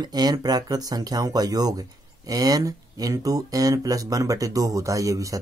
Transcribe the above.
n प्राकृत संख्याओं का योग n into n plus 1/2 होता है, ये भी सत्य।